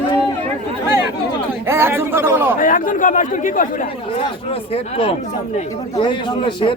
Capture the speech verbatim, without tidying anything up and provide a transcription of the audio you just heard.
একজন কথা বলো। একজন কম মাস্টার কি করছে? সেট কম, এই সেট।